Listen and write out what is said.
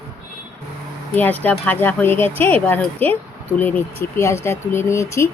পেঁয়াজটা ভাজা হয়ে গেছে, এবার হচ্ছে তুলে নিচ্ছি। পেঁয়াজটা তুলে নিয়েছি।